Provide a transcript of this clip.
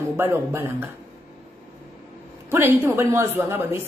Mobali akobala nga. Mpo na nini te mobali moko azwa nga bano?